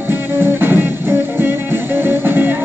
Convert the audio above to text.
(no speech)